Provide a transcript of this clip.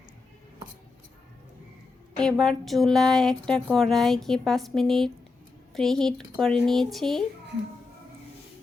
এবার চুলায় একটা কড়াইকে 5 মিনিট প্রিহিট করে নিয়েছি।